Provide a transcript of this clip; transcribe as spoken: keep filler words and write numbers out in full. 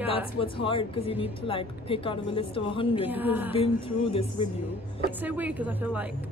That's what's hard, because you need to like pick out of a list of a hundred Yeah. who've been through this with you. It's so weird because I feel like